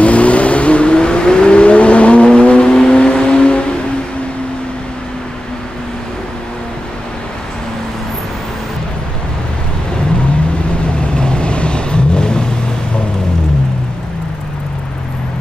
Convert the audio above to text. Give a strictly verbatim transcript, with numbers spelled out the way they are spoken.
(no speech)